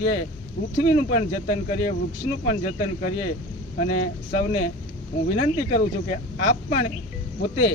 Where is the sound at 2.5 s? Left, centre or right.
Left.